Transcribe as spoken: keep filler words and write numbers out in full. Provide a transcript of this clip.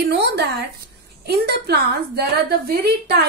We know that in the plants there are the very tiny